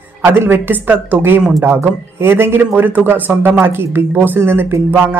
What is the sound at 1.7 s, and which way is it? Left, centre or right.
Speech, right.